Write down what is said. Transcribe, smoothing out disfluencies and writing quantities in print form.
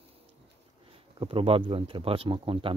Că probabil vă întrebați, mă contaminat.